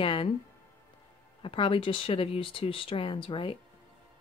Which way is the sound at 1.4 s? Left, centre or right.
Left.